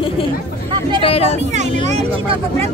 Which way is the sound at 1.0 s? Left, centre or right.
Left.